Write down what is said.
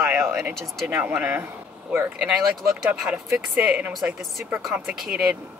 And it just did not want to work. And I like looked up how to fix it, and it was like this super complicated